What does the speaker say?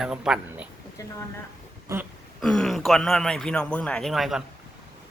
กำปั้นนี่ จะนอนแล้ว ก่อนนอนมาให้พี่น้องเบิ่งหน้าจักหน่อยก่อน